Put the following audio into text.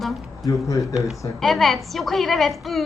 Yok hayır, evet sen kaldın. Evet. Yok hayır evet.